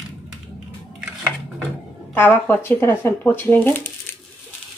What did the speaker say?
तावा को अच्छी तरह से हम पोंछ लेंगे।